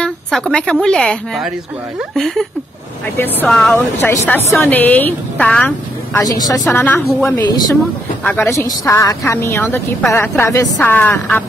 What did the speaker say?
Sabe como é que é mulher, né? Paris Guai. Aí, pessoal, já estacionei, tá? A gente estaciona na rua mesmo. Agora a gente tá caminhando aqui para atravessar a